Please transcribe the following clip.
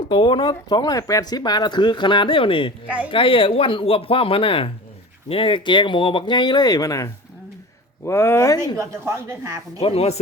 โตเนาะ280 บาทอะถือขนาดเดียวนี่ ไก่ ไก่อะอ้วนอวบพร้อมมันน่ะเนี่ยแกงหมอบักใหญ่เลยมันน่ะ เว้ย ใส่หยวกเจ้าของอีกไปหาคนนี้ คนหัว